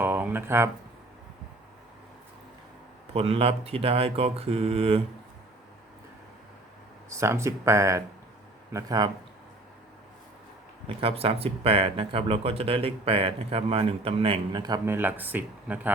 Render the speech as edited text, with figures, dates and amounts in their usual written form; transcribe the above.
2นะครับ ผลลัพธ์ที่ได้ก็คือ 38 นะครับ 38 นะครับเราก็จะได้เลข8นะครับมา 1 ตำแหน่งนะครับในหลัก 10 นะครับ